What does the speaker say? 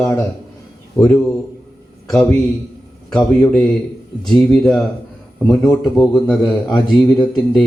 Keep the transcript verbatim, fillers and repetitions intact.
ആണ് ഒരു കവി കവിയുടെ ജീവിത മുന്നോട്ട് പോകുന്നത്. ആ ജീവിതത്തിന്റെ.